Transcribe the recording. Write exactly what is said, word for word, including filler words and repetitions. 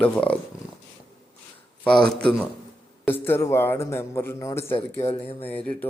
ഭാഗത്തുനിന്ന് ഭാഗത്തുനിന്ന് ഉദ്യോഗസ്ഥർ വാർഡ് മെമ്പറിനോട് തിരക്കുകയോ അല്ലെങ്കിൽ നേരിട്ട്.